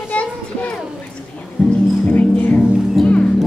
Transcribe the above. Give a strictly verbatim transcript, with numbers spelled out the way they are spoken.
Does too.